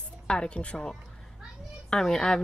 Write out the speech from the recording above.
Out of control. I mean, I've